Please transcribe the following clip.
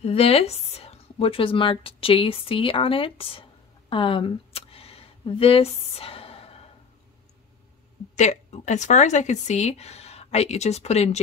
This, which was marked JC on it, this, there, as far as I could see, I just put in